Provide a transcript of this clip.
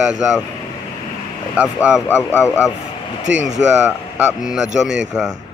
Of the things that happen in Jamaica.